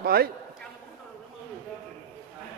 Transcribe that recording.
7.